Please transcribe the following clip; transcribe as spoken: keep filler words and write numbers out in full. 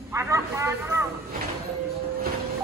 Pasok, mga.